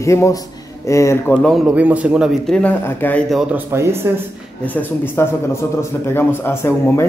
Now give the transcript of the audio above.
Dijimos, el Colón lo vimos en una vitrina, acá hay de otros países. Ese es un vistazo que nosotros le pegamos hace un momento.